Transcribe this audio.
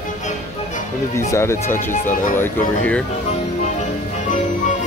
One of these added touches that I like over here.